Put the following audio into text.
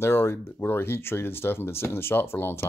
Were already heat treated and stuff and been sitting in the shop for a long time.